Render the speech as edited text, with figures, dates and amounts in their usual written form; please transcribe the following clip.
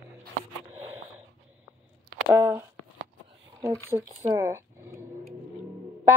It's.